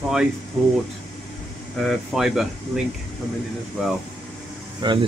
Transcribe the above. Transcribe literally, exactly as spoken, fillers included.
Five port uh, fiber link coming in as well. And